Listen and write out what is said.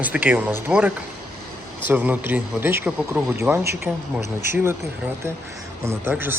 Ось такий у нас дворик. Це внутрі водичка по кругу, диванчики, можна чилити, грати. Воно також.